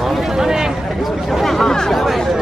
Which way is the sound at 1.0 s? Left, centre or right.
Centre.